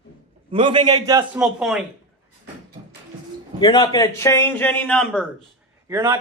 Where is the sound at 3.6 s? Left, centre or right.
Centre.